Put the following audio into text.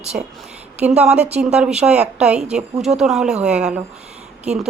কিন্তু আমাদের চিন্তার বিষয় একটাই যে পুজো তো না হলে হয়ে গেল, কিন্তু।